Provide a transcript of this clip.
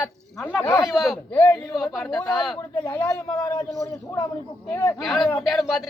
நல்லா பார்த்து சொல்லு. ஏய், இது வந்து மூதாதி கொடுத்த யயாதி மகாராஜனுடைய சூடாமணி புக்கு. யானை புட்டையாடும். பாத்துட்டு.